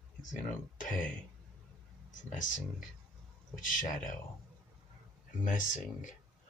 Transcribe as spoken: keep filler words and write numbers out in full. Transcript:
He's gonna pay for messing with Shadow and messing.